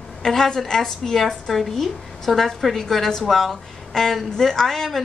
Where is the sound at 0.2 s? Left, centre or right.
Centre.